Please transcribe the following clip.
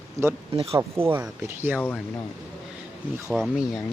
รถในครอบครัวไปเที่ยวนะพี่น้อง มีของมีหยัง